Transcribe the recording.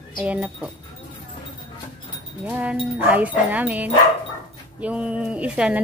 Ayan na po. Ayan, ayos na namin. Yung isa na.